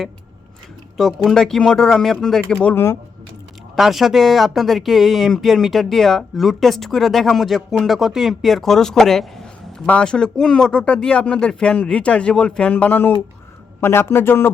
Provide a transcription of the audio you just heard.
তো কোনটা কি মোটর আমি আপনাদেরকে বলবো, তার সাথে আপনাদেরকে এই এম্পিয়ার মিটার দিয়ে লোড টেস্ট করে দেখাবো যে কোনটা কত এম্পিয়ার খরচ করে, বা আসলে কোন মোটরটা দিয়ে আপনাদের fan rechargeable fan বানানো মানে আপনার জন্য।